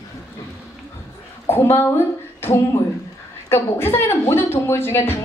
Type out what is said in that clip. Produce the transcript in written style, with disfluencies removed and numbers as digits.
고마운 동물. 그러니까 뭐 세상에 있는 모든 동물 중에.